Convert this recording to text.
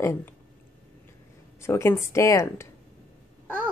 So it can stand. Oh.